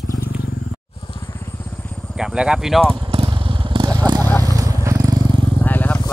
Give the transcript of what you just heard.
กลับแล้วครับพี่น้อง ได้แล้วครับ